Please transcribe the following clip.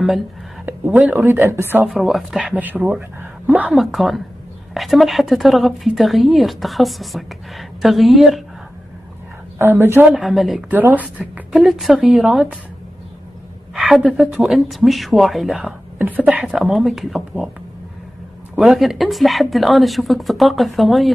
وين أريد أن أسافر وأفتح مشروع، مهما كان. احتمال حتى ترغب في تغيير تخصصك، تغيير مجال عملك، دراستك. كل التغييرات حدثت وانت مش واعي لها، انفتحت أمامك الأبواب، ولكن أنت لحد الآن أشوفك في طاقة 8.